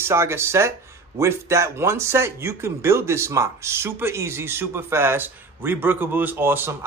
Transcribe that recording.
Saga set. With that one set, you can build this MOC. Super easy, super fast. Rebrickable is awesome.